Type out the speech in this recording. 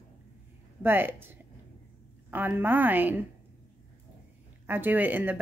But on mine, I do it in the